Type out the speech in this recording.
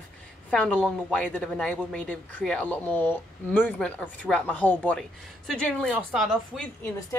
Found along the way that have enabled me to create a lot more movement throughout my whole body. So generally I'll start off with in the